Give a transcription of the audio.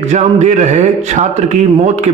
Exam दे रहे छात्र की मौत के।